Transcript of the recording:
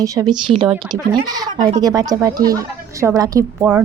এইসবই ছিল আর কি টিফিনে। আর এদিকে বাচ্চা পার্টি সব রাখি।